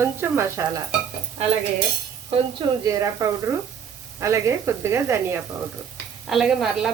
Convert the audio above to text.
కొంచెం మసాలా, అలాగే కొంచెం జీరా పౌడరు, అలాగే కొద్దిగా ధనియా పౌడరు, అలాగే మరలా.